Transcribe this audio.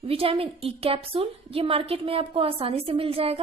Vitamin E capsule, ये market में आपको आसानी से मिल जाएगा।